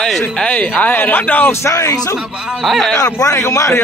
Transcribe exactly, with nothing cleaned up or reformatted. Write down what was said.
Hey, hey, I had my dog sang too. I, I gotta bring him out here.